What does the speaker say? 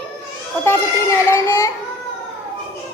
কোথায় আছে 3 এই লাইনে?